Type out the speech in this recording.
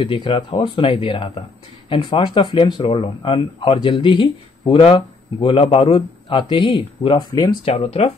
देख रहा था और सुनाई दे रहा था। And fast the flames rolled on, और जल्दी ही पूरा गोला बारूद आते ही पूरा फ्लेम्स चारों तरफ।